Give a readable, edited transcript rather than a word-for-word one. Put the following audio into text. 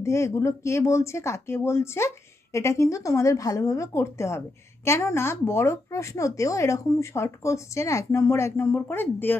এগুলো কে বলছে, কাকে বলছে, এটা কিন্তু তোমাদের ভালোভাবে করতে হবে। কেননা বড় প্রশ্নতেও এরকম শর্ট কোশ্চেন 1 নম্বর 1 নম্বর করে।